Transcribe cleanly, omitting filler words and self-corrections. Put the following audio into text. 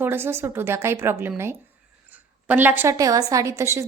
थोडंसं सुटू द्या, काही प्रॉब्लेम नाही. पण लक्षात ठेवा, साडी तशीच.